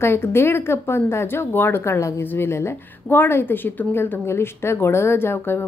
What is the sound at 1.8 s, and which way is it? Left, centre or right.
A woman's voice, left.